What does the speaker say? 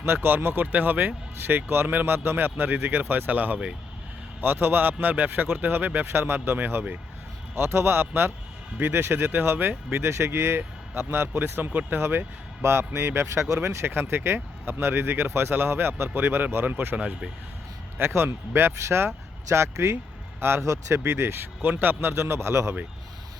আপনার কর্ম করতে হবে, সেই কর্মের মাধ্যমে আপনার রিজিকের ফয়সালা হবে, অথবা আপনার ব্যবসা করতে হবে, ব্যবসার মাধ্যমে হবে, অথবা আপনার বিদেশে যেতে হবে, বিদেশে গিয়ে আপনার পরিশ্রম করতে হবে, বা আপনি ব্যবসা করবেন, সেখান থেকে আপনার রিজিকের ফয়সালা হবে, আপনার পরিবারের ভরণ পোষণ আসবে। এখন ব্যবসা, চাকরি আর হচ্ছে বিদেশ, কোনটা আপনার জন্য ভালো হবে?